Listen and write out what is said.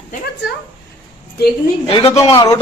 দেখেছো টেকনিক? এইটা তোমার।